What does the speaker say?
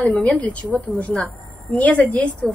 Момент для чего-то нужна. Не задействовав.